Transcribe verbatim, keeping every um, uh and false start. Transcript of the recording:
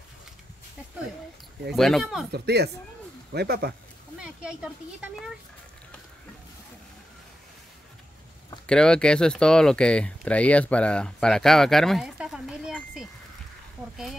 Es tuyo. Bueno. Tortillas. Come, papá. Come, aquí hay tortillita, mira. Creo que eso es todo lo que traías para, para acá, ¿va, Carmen? Para esta familia, sí. Porque